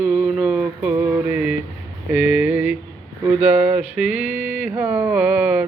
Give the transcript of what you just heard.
করে এই উদাসী হাওয়ার।